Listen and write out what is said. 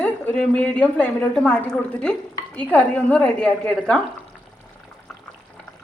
ഒരു മീഡിയം ഫ്ലെയിമിലോട്ട് മാറ്റി കൊടുത്തിട്ട് ഈ കറി ഒന്ന് റെഡിയാക്കി എടുക്കാം.